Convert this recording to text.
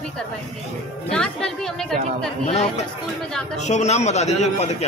भी करवाएंगे। जांच दल भी हमने गठित कर दिया है, तो स्कूल में जाकर। शुभ नाम बता दीजिए, पद क्या।